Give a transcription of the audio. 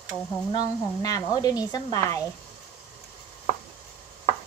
เข้าห้องนองห้องน้ำ โอ้ เดี๋ยวนี้สำบาย